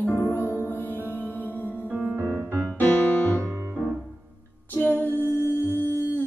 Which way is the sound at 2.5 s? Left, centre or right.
Left.